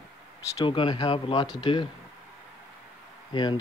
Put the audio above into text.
Still going to have a lot to do. And